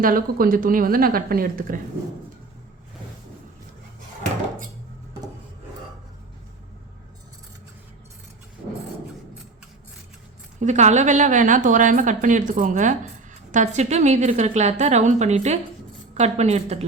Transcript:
இந்த அளவுக்கு கொஞ்சம் துணி வந்து நான் கட் பண்ணி எடுத்துக்கிறேன். இதுக்கு அளவெல்லாம் வேணாம், தோராயமாக கட் பண்ணி எடுத்துக்கோங்க. தச்சுட்டு மீதி இருக்கிற கிளாத்தை ரவுண்ட் பண்ணிவிட்டு கட் பண்ணி எடுத்துடலாம்.